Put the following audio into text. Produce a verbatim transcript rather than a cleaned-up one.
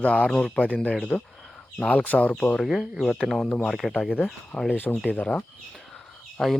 ಆರುನೂರು ರೂಪಾಯಿದಿಂದ ಹಿಡಿದು ನಾಲ್ಕು ಸಾವಿರ ರೂಪಾಯಿವರೆಗೆ ಇವತ್ತಿನ ಒಂದು ಮಾರ್ಕೆಟ್ ಆಗಿದೆ ಹಳ್ಳಿ ಶುಂಠಿ ದರ.